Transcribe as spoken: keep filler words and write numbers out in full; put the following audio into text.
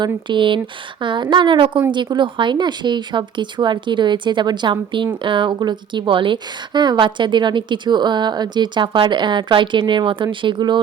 Train, নানা রকম যেগুলো হয় না সেই সব কিছু আর কি রয়েছে। তারপর জাম্পিং, ওগুলোকে কী বলে, হ্যাঁ, বাচ্চাদের অনেক কিছু যে চাপার টয় ট্রেনের মতন সেগুলো।